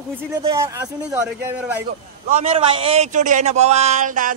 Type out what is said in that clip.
खुसीले त यार आँसु नै झऱ्यो क्या मेरो भाइको। ल मेरो भाइ एकचोटि होइन बवाल डान्स।